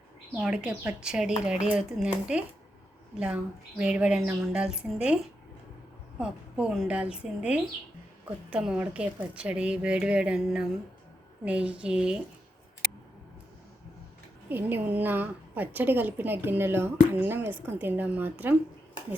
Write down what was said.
మామిడికాయ పచ్చడి రెడీ అవుతుందంటే ఇలా వేడివేడి అన్నం ఉండాల్సిందే, పప్పు ఉండాల్సిందే. కొత్త మామిడికాయ పచ్చడి, వేడివేడి అన్నం, నెయ్యి ఎన్ని ఉన్నా పచ్చడి కలిపిన గిన్నెలో అన్నం వేసుకొని తినడం మాత్రం.